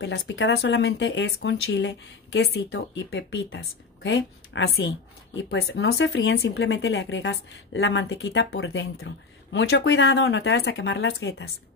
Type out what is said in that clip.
Las picadas solamente es con chile, quesito y pepitas, ¿ok? Así. Y pues no se fríen, simplemente le agregas la mantequita por dentro. Mucho cuidado, no te vayas a quemar las jetas.